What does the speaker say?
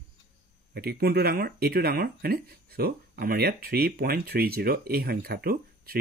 গতিকে কোনটো ডাঙৰ? এইটো ডাঙৰ, হয়নে? চ' আমাৰ ইয়াত 3.30 এই সংখ্যাটো।